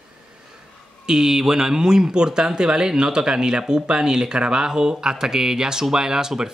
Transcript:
Y bueno, es muy importante, ¿vale? No tocar ni la pupa ni el escarabajo hasta que ya suba a la superficie.